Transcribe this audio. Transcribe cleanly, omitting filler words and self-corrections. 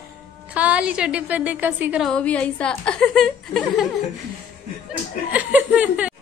खाली चड्डी पहनने का सीख रहा हो भी ऐसा।